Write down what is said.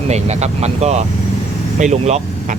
ำแหน่งนะครับ มันก็ ไม่ลงล็อกขัด